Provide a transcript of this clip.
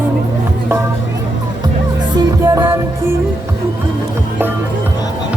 Silkemem ki.